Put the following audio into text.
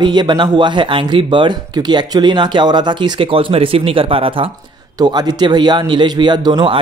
ये बना हुआ है एंग्री बर्ड, क्योंकि एक्चुअली ना क्या हो रहा था कि इसके कॉल्स मैं रिसीव नहीं कर पा रहा था। तो आदित्य भैया, नीलेश भैया दोनों।